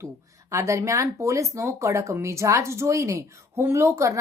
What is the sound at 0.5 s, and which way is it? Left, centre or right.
Speech, right.